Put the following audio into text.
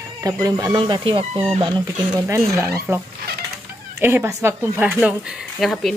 Dapur Mbak Nong tadi waktu Mbak Nong bikin konten nggak ngevlog. Pas waktu Mbak Nong ngerapiin.